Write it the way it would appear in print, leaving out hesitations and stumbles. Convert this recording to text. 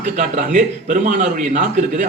காட்டுறாங்க. பெருமானாருடைய நாக்கு இருக்குது.